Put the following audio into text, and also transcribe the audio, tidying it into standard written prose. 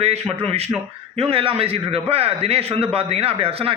சுரேஷ் மற்றும் விஷ்ணு இவங்க எல்லாம் பேசிகிட்டு இருக்கப்ப தினேஷ் வந்து பார்த்தீங்கன்னா அப்படி அர்ச்சனா.